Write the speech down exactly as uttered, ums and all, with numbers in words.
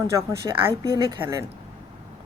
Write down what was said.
যখন সে আইপিএলে খেলেন।